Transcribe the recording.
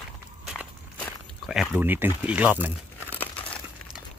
ขอแอบดูนิดนึงอีกรอบหนึ่ง